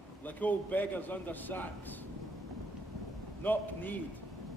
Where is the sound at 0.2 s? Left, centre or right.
Left.